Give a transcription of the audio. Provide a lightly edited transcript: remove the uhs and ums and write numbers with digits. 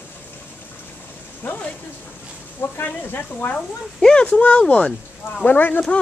No, it just... What kind of... Is that the wild one? Yeah, it's a wild one. Wow. Went right in the pond.